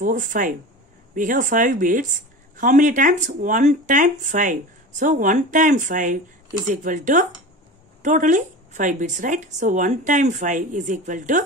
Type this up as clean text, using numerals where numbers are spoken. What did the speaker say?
4, 5. We have 5 beads. How many times? 1 time 5. So 1 time 5 is equal to totally 5 beads, right? So 1 time 5 is equal to